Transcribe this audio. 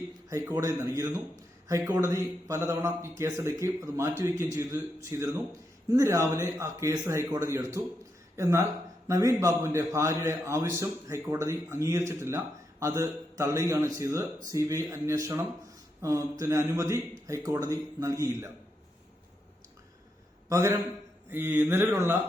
ഹൈക്കോടതി നൽകിയിരുന്നു. ഹൈക്കോടതി പലതവണ ഈ കേസെടുക്കുകയും അത് മാറ്റിവെക്കുകയും ചെയ്തിരുന്നു. ഇന്ന് രാവിലെ ആ കേസ് ഹൈക്കോടതി എടുത്തു. എന്നാൽ നവീൻ ബാബുവിന്റെ ഭാര്യയുടെ ആവശ്യം ഹൈക്കോടതി അംഗീകരിച്ചിട്ടില്ല. അത് തള്ളുകയാണ് ചെയ്തത്. CBI അന്വേഷണത്തിന് അനുമതി ഹൈക്കോടതി നൽകിയില്ല. പകരം ഈ നിലവിലുള്ള